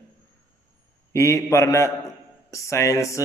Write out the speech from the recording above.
ഈ പറഞ്ഞ സയൻസ്.